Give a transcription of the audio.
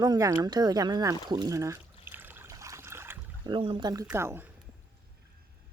ลงอย่างน้ำเธอ ย่านมันน้ำขุ่นหั้นนะ ลงนำกันคือเก่า